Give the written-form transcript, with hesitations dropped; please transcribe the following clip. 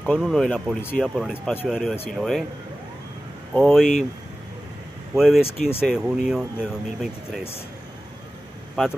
Con uno de la policía por el espacio aéreo de Siloé. Hoy, jueves 15 de junio de 2023.